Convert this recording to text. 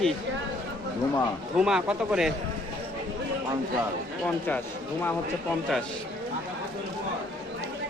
ধুমা। ধুমা কত করে? 50। 50। ধুমা হচ্ছে 50।